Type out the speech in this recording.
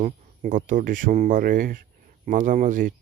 গত ডিসেম্বরের মাঝামাঝি।